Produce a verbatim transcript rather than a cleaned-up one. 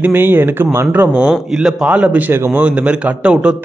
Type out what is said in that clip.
இனிமே எனக்கு மன்றமோ இல்ல பால் அபிஷேகமோ இந்த மாதிரி கட் அவுட்டோ.